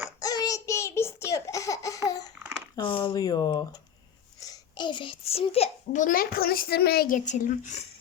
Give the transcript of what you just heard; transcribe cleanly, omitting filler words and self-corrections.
Öğretmenim istiyorum. Ağlıyor. Evet, şimdi bunları konuşturmaya geçelim.